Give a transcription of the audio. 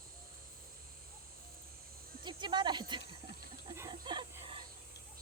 찍지 마라 했다.